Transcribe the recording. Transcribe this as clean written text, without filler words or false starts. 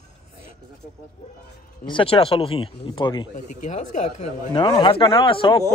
E se eu tirar sua luvinha e pôr aqui? Vai ter que rasgar, cara. Não, não rasga não, é só.